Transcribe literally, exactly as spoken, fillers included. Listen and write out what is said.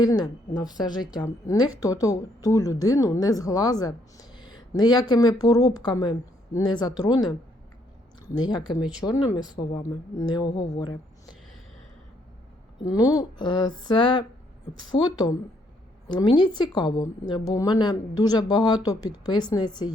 Сильне на все життя. Ніхто ту, ту людину не зглазе, ніякими поробками не затроне, ніякими чорними словами не оговоре. Ну, е, це фото мені цікаво, бо в мене дуже багато підписниць.